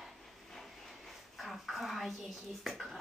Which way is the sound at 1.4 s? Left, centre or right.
Centre.